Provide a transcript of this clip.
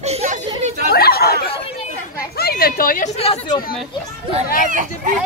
Fajne to, jeszcze raz zróbmy.